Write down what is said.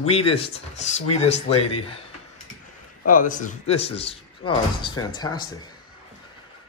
Sweetest, sweetest lady. Oh, this is fantastic.